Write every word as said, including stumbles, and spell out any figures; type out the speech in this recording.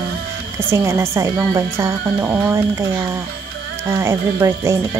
Kasi nga nasa ibang bansa ako noon, kaya uh, every birthday hindi kami.